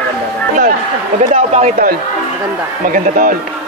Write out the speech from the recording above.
Tol, maganda o pangit, tol? Maganda. Maganda, tol.